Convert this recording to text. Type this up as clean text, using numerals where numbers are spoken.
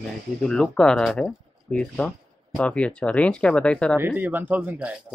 ये जो लुक आ रहा है पीस का काफ़ी अच्छा। रेंज क्या बताई सर आपने? रेट ये 1000 का आएगा।